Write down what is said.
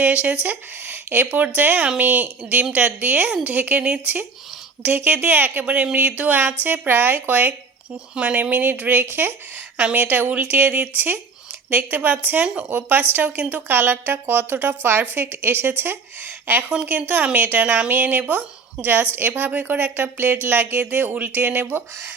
এসেছে। এ পর্যায়ে আমি ডিমটা দিয়ে ঢেকে নিচ্ছি। ঢেকে দিয়ে একেবারে মৃদু আছে প্রায় কয়েক মিনিট রেখে আমি এটা উল্টিয়ে দিচ্ছি। দেখতে পাচ্ছেন ও পাশটাও কিন্তু কালারটা কতটা পারফেক্ট এসেছে। এখন কিন্তু আমি এটা নামিয়ে নেব। জাস্ট এভাবে করে একটা প্লেট লাগিয়ে দিয়ে উল্টিয়ে নেব।